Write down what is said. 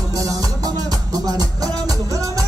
Caramelo, caramelo, caramelo, caramelo.